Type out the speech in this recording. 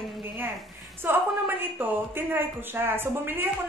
Ganyan. So, ako naman ito, tinry ko siya. So, bumili ako.